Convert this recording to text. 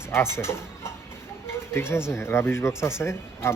আছে, ঠিক আছে, রাবিশ বক্স আছে।